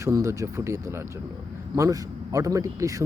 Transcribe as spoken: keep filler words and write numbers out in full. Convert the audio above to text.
সৌন্দর্য ফুটিয়ে তোলার জন্য। মানুষ অটোমেটিকলি।